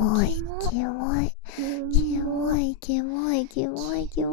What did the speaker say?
モい、キモい、キモい、キモい、キモい、キモ。